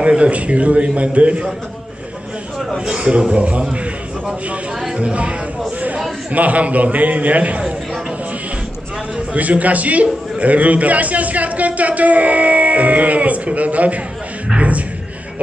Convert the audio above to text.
Takiej rudej mędy, którą kocham. Macham do niej, nie? Mówisz o Kasi? Ruda. Kasia z Hardcore Tattoo! Ruda paskuda, tak? Więc.